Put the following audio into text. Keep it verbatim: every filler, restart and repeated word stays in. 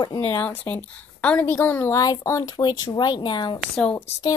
Important announcement. I'm gonna be going live on Twitch right now, so stay.